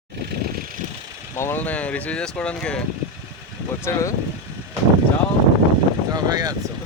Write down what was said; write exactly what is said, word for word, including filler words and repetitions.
మమ్మల్ని రిసీవ్ చేసుకోవడానికి వచ్చాడు. Ciao. Ciao ragazzo.